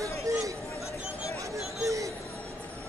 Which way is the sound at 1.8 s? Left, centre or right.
Right.